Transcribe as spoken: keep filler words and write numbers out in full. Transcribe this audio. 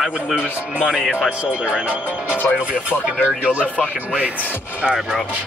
I would lose money if I sold it right now. That's why you don't be a fucking nerd, you go lift fucking weights. All right, bro.